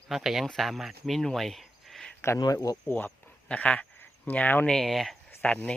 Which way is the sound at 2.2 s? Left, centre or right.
Left.